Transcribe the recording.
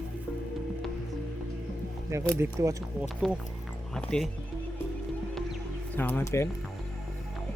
দেখো, দেখতে পাচ্ছ কত হাটে জামা প্যান্ট।